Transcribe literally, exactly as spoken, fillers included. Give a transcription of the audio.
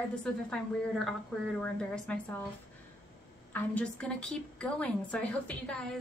Regardless of if I'm weird or awkward or embarrass myself, I'm just gonna keep going. So I hope that you guys